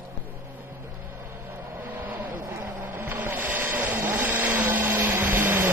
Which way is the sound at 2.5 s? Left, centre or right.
Right.